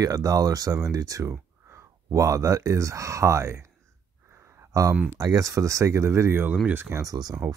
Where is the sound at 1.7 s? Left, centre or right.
Right.